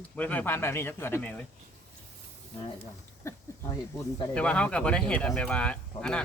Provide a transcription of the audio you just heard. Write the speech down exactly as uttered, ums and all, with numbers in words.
บ่ได้เคยพันแบบนี้จักเถื่อได้แม่เอ้ย นั่นแหละจ้ะ เฮาเฮ็ดบุญไปได้ แต่ว่าเฮาก็บ่ได้เฮ็ดอันแบบว่าอันนั้น